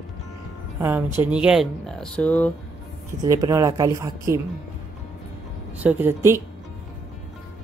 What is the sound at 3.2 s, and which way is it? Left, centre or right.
Speech, centre.